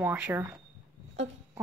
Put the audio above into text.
Washer. Okay.